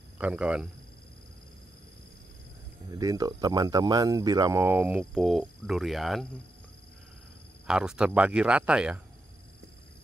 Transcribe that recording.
Kawan-kawan. Jadi untuk teman-teman bila mau mupuk durian harus terbagi rata ya.